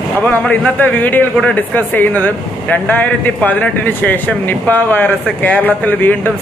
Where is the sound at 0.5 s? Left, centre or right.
Left.